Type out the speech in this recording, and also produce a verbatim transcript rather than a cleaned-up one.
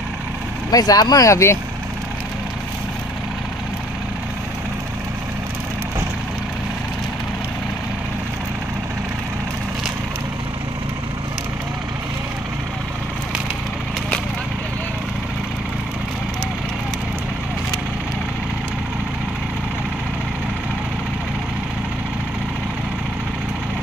ไม่สามารถครับพี่